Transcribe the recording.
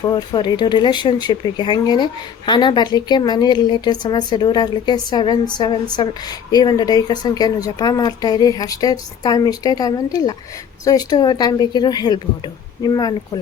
44 ಇದು ರಿಲೇಷನ್ಶಿಪ್ಪಿಗೆ. ಹಾಗೇನೆ ಹಣ ಬರಲಿಕ್ಕೆ, ಮನಿ ರಿಲೇಟೆಡ್ ಸಮಸ್ಯೆ ದೂರ ಆಗಲಿಕ್ಕೆ 777 ಈ ಒಂದು ದೈವಿಕ ಸಂಖ್ಯೆಯನ್ನು ಜಪ ಮಾಡ್ತಾಯಿರಿ. ಅಷ್ಟೇ ಟೈಮ್, ಇಷ್ಟೇ ಟೈಮ್ ಅಂತಿಲ್ಲ. ಸೊ ಎಷ್ಟು ಟೈಮ್ ಬೇಕಿದ್ರೂ ಹೇಳ್ಬೋದು, ನಿಮ್ಮ ಅನುಕೂಲ.